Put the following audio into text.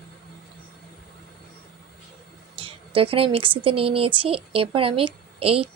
তো এখানে মিক্সিতে নিয়ে নিয়েছি। এরপর আমি এই